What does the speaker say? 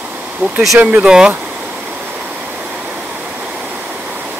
Muhteşem bir doğa.